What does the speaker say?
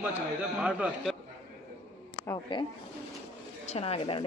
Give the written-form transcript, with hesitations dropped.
ತುಂಬ ಚೆನ್ನಾಗಿದೆ. ಬಾರ್ಡ್ರ್ ಅಷ್ಟೇ. ಓಕೆ, ಚೆನ್ನಾಗಿದೆ ನೋಡಿ.